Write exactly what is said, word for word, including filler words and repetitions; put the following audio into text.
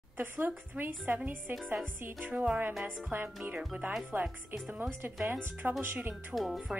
The Fluke three seventy-six F C True R M S Clamp Meter with iFlex is the most advanced troubleshooting tool for